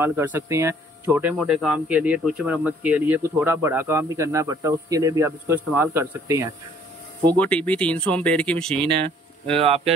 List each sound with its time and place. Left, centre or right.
0.0 s speech: centre
7.3 s speech: centre
9.6 s speech: right